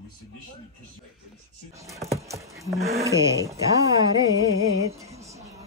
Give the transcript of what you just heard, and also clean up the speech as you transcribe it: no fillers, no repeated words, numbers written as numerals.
Okay, got it.